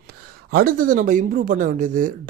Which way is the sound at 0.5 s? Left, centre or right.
Right.